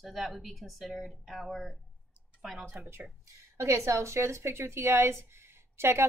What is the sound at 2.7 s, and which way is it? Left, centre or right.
Speech, right.